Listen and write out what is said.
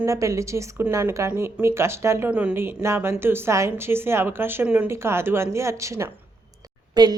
పెళ్లి చేసుకున్నాను కానీ మీ కష్టాల్లో నుండి నా వంతు సాయం చేసే అవకాశం నుండి కాదు అంది అర్చన. పెళ్ళి.